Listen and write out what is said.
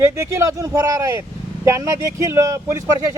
ते देखील अजून फरार आहेत. त्यांना देखील पोलीस प्रशासन.